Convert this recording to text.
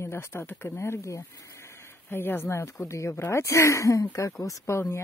Недостаток энергии. Я знаю, откуда ее брать, как восполнять.